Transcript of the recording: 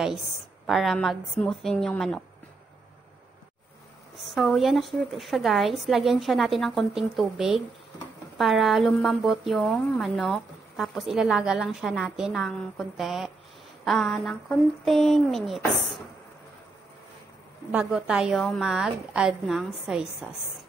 Guys, para mag-smoothen yung manok. So, yan na siya guys. Lagyan siya natin ng konting tubig para lumambot yung manok. Tapos, ilalaga lang siya natin ng konti, ng konting minutes bago tayo mag-add ng soy sauce.